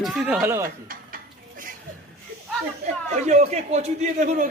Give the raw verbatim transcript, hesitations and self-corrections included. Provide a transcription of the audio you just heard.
দিতে ভালোবাসি। ওই যে ওকে কচু দিয়ে দেখুন।